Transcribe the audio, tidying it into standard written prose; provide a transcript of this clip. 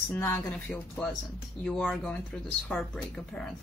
It's not going to feel pleasant. You are going through this heartbreak, apparently.